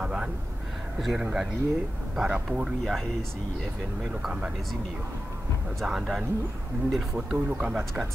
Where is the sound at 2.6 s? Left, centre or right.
Centre.